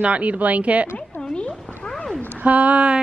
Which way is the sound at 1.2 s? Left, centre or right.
Left.